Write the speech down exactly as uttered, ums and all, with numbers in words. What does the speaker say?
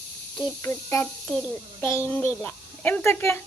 ಪುಟ್ಟത്തിൽ ಪೇಂದಿಲ್ಲ. ಎಂತಕ್ಕೆ?